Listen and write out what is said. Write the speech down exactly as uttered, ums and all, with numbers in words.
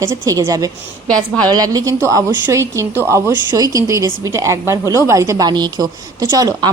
কাছে থেকে যাবে। ব্যাস, ভালো লাগলে কিন্তু অবশ্যই কিন্তু অবশ্যই কিন্তু এই রেসিপিটা একবার হলেও বাড়িতে বানিয়ে খেও। তো চলো।